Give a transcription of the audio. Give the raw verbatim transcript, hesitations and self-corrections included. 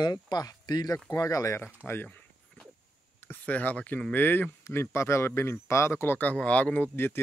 Compartilha com a galera. Aí, ó. Serrava aqui no meio, limpava ela bem limpada, colocava água, no outro dia.